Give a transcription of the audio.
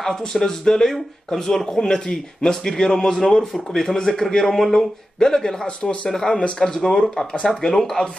ክኣትዉ ስለ ዝደለዩ፣ ከም ዝበልኩኹም ነቲ መስጊድ ገይሮሞ ዝነበሩ ፍርቁ ቤተ መዘክር ገይሮሞ ኣለዉ። ገለ ገለ ከዓ ዝተወሰነ ከዓ መስቀል ዝገበሩ ጳጳሳት ገለ እውን ክኣትዉ።